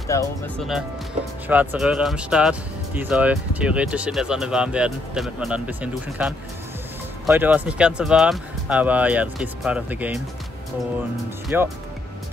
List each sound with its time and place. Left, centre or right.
0.1 s speech: centre
11.4 s speech: centre